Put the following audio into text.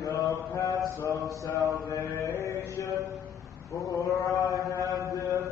The paths of salvation, for I have.